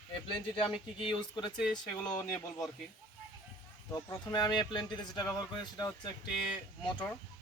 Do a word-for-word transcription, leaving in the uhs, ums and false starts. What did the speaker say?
এই প্লেনটিতে আমি কি কি ইউজ করেছি সেগুলো নিয়ে বলবো আর কি। তো প্রথমে আমি এই প্লেনটিতে যেটা ব্যবহার করেছি সেটা হচ্ছে একটি মোটর।